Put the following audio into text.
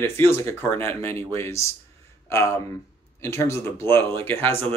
It feels like a cornet in many ways. In terms of the blow, like it has a